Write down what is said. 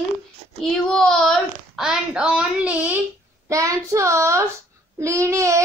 Evolved and only dinosaurs lineage.